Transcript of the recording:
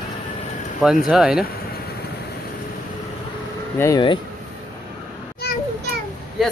पनि छ होइन, यहीँ हो है।